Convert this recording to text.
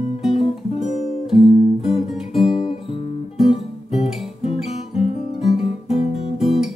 (no speech)